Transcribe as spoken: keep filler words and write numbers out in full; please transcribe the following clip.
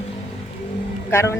Karon.